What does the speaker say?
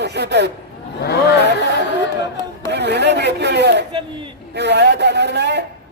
आहेत. जी मेहनत घेतलेली आहे ती वाया जाणार नाही.